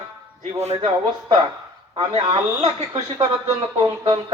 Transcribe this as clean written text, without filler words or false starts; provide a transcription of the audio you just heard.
জীবনে যে অবস্থা, আমি আল্লাহকে খুশি করার জন্য কোন কোন।